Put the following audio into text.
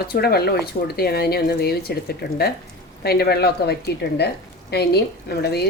കുറച്ചുകൂടെ വെള്ളം ഒഴിച്ച് കൊടുത്ത് ഞാൻ അതിനെ ഒന്ന് വേവിച്ചെടുത്തിട്ടുണ്ട്. അപ്പം അതിന്റെ വെള്ളമൊക്കെ വറ്റിയിട്ടുണ്ട്. ഞാൻ ഇനിയും നമ്മുടെ.